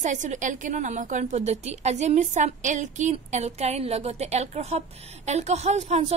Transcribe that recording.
চাইছিলোঁ এলকেনৰ নামকৰণ পদ্ধতি। আজি আমি চাম এলকিন, এলকাইন, লগতে এলকহল ফাংচন।